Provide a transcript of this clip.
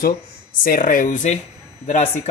Se reduce drásticamente.